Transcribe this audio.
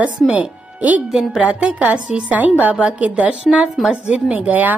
में एक दिन प्रातःकाल श्री साईं बाबा के दर्शनार्थ मस्जिद में गया।